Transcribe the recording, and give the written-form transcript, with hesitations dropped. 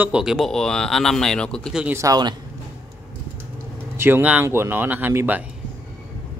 Của cái bộ A5 này nó có kích thước như sau này. Chiều ngang của nó là 27.